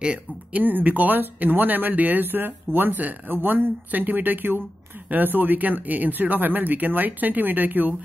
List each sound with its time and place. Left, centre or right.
0.0 s speech: right
0.6 s speech: right